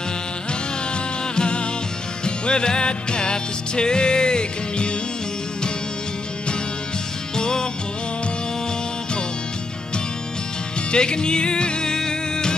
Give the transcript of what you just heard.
Where that path has taken you. Oh, oh, oh. Taking you.